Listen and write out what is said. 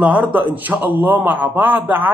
النهارده ان شاء الله مع بعض.